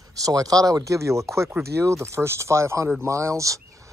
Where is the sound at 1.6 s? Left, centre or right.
Right.